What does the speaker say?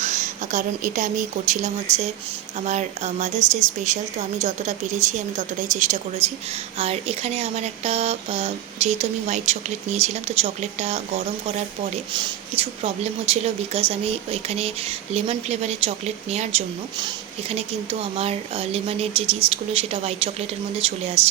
কারণ এটা আমি করছিলাম হচ্ছে আমার mother's day special. তো আমি যতটা পেরেছি আমি ততটাই চেষ্টা করেছি। আর এখানে আমার একটা, যেহেতু আমি হোয়াইট চকলেট নিয়েছিলাম, তো চকলেটটা গরম করার পরে কিছু প্রবলেম হচ্ছিলো, because আমি এখানে লেমন ফ্লেভারের চকলেট নেওয়ার জন্য এখানে কিন্তু আমার লেমনের যে জিস্টগুলো সেটা হোয়াইট চকলেটের মধ্যে চলে আসছে।